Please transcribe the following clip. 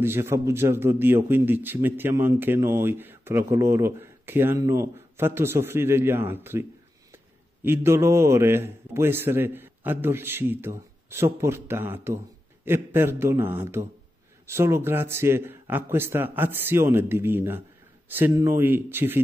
Dice: fa bugiardo Dio, quindi ci mettiamo anche noi fra coloro che hanno fatto soffrire gli altri. Il dolore può essere addolcito, sopportato e perdonato solo grazie a questa azione divina, se noi ci fidiamo.